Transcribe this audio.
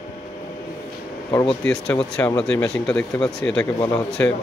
পরবর্তী স্টেপ হচ্ছে আমরা যে মেশিনটা দেখতে পাচ্ছি এটাকে বলা হচ্ছে